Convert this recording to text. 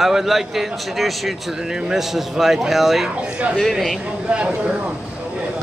I would like to introduce you to the new Mrs. Vitale. Louis.